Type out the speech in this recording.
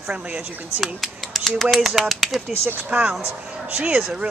Friendly, as you can see. She weighs 56 pounds. She is a